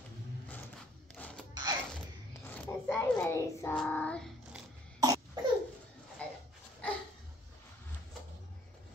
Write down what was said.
سای.